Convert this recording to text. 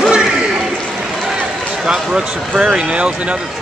Scott Brooks of Prairie nails another.